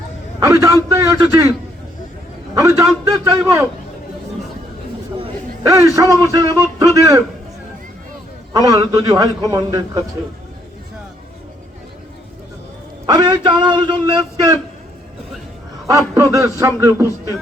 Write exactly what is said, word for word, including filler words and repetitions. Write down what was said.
আমি জানতে এসেছি, আমি জানতে চাইব এই সমাবেশের মধ্য দিয়ে আমার দলীয় হাইকমান্ডের কাছে। আমি এই জানার জন্য আজকে আপনাদের সামনে উপস্থিত।